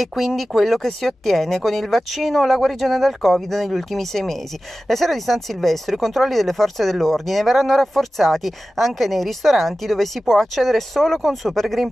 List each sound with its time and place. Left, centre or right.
0.0 s speech: centre